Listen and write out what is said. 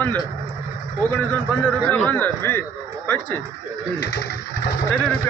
15, 1915 રૂપિયા, 15, 20, 25, 30 રૂપિયા.